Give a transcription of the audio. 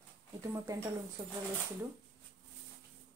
এইটো মই পেণ্টালুন্সৰ পৰা লৈছিলোঁ।